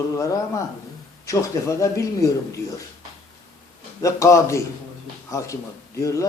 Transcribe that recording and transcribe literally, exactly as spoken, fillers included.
Sorulara ama çok defa da bilmiyorum diyor. Ve kadı, hakim diyorlar.